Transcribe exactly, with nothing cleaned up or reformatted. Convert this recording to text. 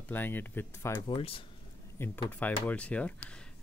Applying it with five volts, input five volts here.